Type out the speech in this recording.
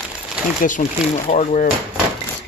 I think this one came with hardware. It's